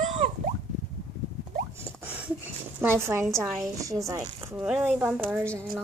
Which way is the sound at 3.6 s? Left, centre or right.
Centre.